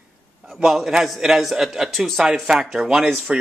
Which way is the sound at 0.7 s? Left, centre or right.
Centre.